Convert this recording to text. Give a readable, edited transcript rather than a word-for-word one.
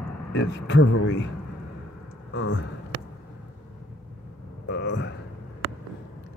It's perfectly.